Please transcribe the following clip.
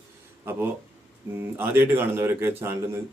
അപ്പോൾ ആദ്യമായിട്ട് കാണുന്നവരൊക്കെ ചാനലൊന്ന്